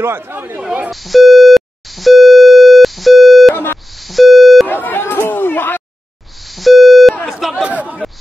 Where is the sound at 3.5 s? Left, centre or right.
Left.